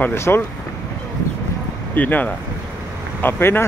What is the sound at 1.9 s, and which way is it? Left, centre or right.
Speech, left.